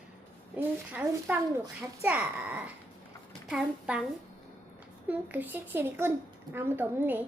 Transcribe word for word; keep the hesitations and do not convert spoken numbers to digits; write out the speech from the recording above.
음, 다음 방으로 가자. 다음 방. 음, 급식실이군. 아무도 없네.